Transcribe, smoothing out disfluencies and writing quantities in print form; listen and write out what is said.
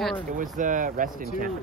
It was the rest in tent.